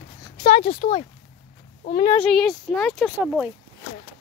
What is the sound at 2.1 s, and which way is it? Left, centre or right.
Speech, centre.